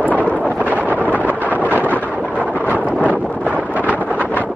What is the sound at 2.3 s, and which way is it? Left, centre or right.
Vehicle, right.